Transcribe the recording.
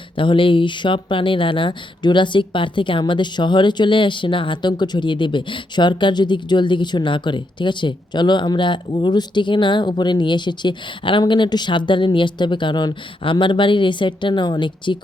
তাহলে এই সব প্রাণীরা না জুরাসিক পার্ক থেকে আমাদের শহরে চলে এসে না আতঙ্ক ছড়িয়ে দেবে, সরকার যদি জলদি কিছু না করে, ঠিক আছে? চলো আমরা উরুসটিকে না উপরে নিয়ে এসেছি। আর আমাকে না একটু সাবধানে নিয়ে আসতে হবে, কারণ আমার বাড়ির এই সাইডটা না অনেক চিকন।